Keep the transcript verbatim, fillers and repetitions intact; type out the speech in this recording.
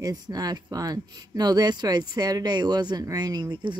It's not fun. No, that's right. Saturday it wasn't raining because